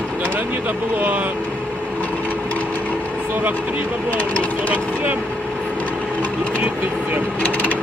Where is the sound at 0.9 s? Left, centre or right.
Right.